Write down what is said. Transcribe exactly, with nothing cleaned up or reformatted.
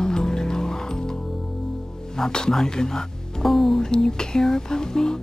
Alone in the world. Not tonight, you're not. Oh, then you care about me?